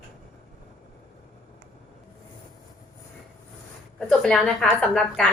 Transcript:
ก็จบไปแล้วนะคะสำหรับการ